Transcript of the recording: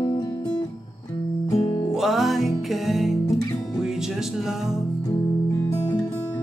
Why can't we just love?